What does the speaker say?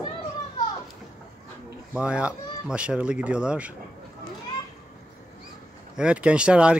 Baya başarılı gidiyorlar. Evet gençler, harika.